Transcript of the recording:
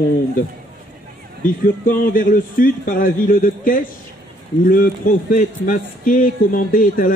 Monde. Bifurquant vers le sud par la ville de Kesh, où le prophète masqué commandait à la